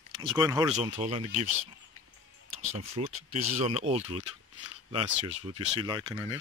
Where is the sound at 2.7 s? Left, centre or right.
Centre.